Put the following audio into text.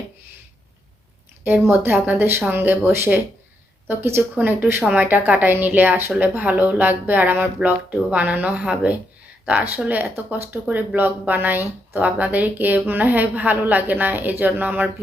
এর মধ্যে আপনাদের সঙ্গে বসে তো কিছুক্ষণ একটু সময়টা কাটাই নিলে আসলে ভালো লাগবে, আর আমার ব্লগটিও বানানো হবে। তো আসলে এত কষ্ট করে ব্লগ বানাই, তো আপনাদেরকে মনে হয় ভালো লাগে না, এজন্য আমার।